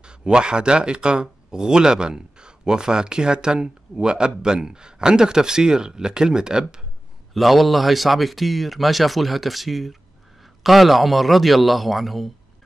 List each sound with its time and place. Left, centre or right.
0.0 s speech: right
7.3 s speech: centre